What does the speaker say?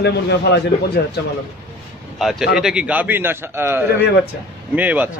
মনে করেন ফালা 50,000 টাকা মাল। আচ্ছা, এটা কি গাভী না এটা মেয়ে বাচ্চা? মেয়ে বাচ্চা।